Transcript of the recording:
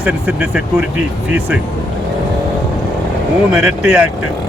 ലൈസൻസിന്റെ security fees മൂന്നിരട്ടിയായിട്ട്.